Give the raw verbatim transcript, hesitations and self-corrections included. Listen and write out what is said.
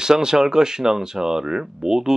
일상생활과 신앙생활을 모두.